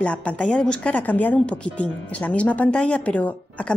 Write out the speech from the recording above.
La pantalla de buscar ha cambiado un poquitín. Es la misma pantalla, pero ha cambiado.